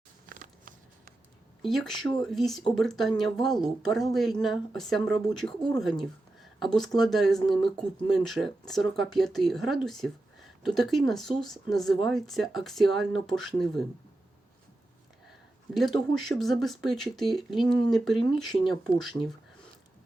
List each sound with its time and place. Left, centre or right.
0.3 s a sound: right
1.6 s speech: centre
16.2 s speech: centre